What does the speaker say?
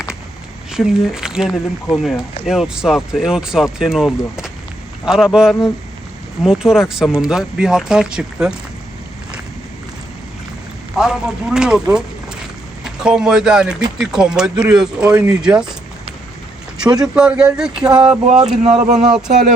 Şimdi gelelim konuya. E36, E36'ya ne oldu? Arabanın motor aksamında bir hata çıktı. Araba duruyordu. Konvoyda hani bitti konvoy, duruyoruz, oynayacağız. Çocuklar geldi ki ha bu abinin arabanın altı hala.